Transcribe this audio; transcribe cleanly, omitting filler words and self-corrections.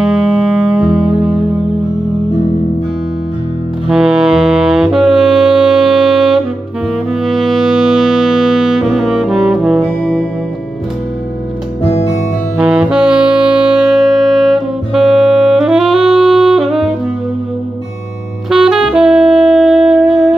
(no speech)